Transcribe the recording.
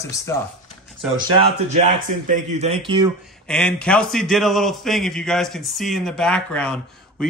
Stuff. So shout out to Jackson. Thank you, thank you. And Kelsey did a little thing, if you guys can see in the background. We